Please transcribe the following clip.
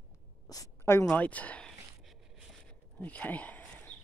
own right. Okay.